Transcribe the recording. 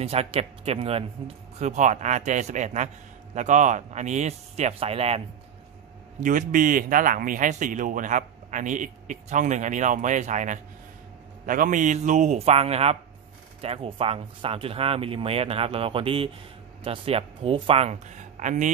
ลิ้นชักเก็บเงินคือพอร์ต RJ11 นะ แล้วก็อันนี้เสียบสายแลน USB ด้านหลังมีให้ 4 รูนะครับ อันนี้อีกช่องหนึ่งอันนี้เราไม่ได้ใช้นะ แล้วก็มีรูหูฟังนะครับ แจ็คหูฟัง 3.5 มิลลิเมตรนะครับสำหรับคนที่จะเสียบหูฟัง อันนี้